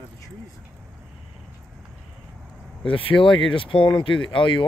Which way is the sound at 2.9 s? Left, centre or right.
Left.